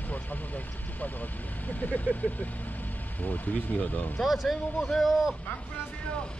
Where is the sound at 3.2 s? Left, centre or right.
Left.